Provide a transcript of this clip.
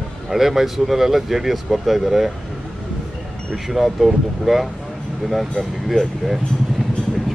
ಹಳೆ ಮೈಸೂರಿನಲ್ಲೆಲ್ಲ JDS ಬರ್ತಾ ಇದ್ದಾರೆ. ವಿಶ್ವನಾಥ್ ಅವ್ರದ್ದು ಕೂಡ ದಿನಾಂಕ ನಿಗದಿಯಾಗಿದೆ.